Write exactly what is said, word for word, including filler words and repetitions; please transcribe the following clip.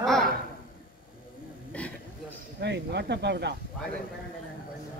ஏய், நோட்ட பாருடா.